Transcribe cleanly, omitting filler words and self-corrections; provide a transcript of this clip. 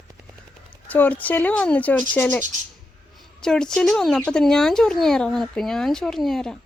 ചൊറിച്ചൽ വന്നു, ചൊറിച്ചൽ വന്നു. അപ്പം തന്നെ ഞാൻ ചൊറിഞ്ഞു തരാം നിനക്ക്, ഞാൻ ചൊറിഞ്ഞു തരാം.